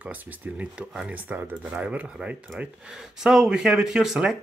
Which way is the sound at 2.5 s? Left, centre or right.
Centre.